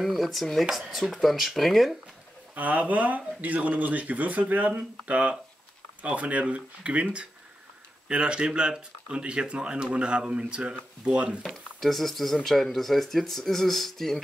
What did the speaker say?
Jetzt im nächsten Zug dann springen. Aber diese Runde muss nicht gewürfelt werden, da, auch wenn er gewinnt, er da stehen bleibt und ich jetzt noch eine Runde habe, um ihn zu boarden. Das ist das Entscheidende. Das heißt, jetzt ist es die